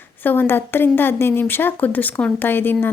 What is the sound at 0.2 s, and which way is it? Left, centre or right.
Speech, left.